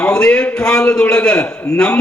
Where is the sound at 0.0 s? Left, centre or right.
Centre.